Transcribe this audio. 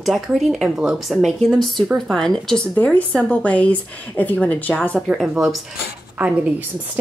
Decorating envelopes and making them super fun, just very simple ways if you want to jazz up your envelopes. I'm going to use some